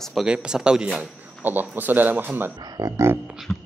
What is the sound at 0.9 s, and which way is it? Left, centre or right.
Speech, right.